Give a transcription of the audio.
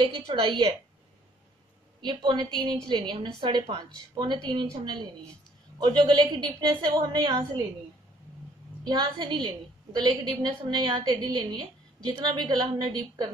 की चौड़ाई है ये 2.75 इंच लेनी है हमने, 5.5, 2.75 इंच हमने लेनी है। और जो गले की डीपनेस है वो हमने यहाँ से लेनी है, यहाँ से नहीं लेनी। गले की डीपनेस हमने यहाँ टेढ़ी लेनी है। जितना भी गला हमने डीप करना।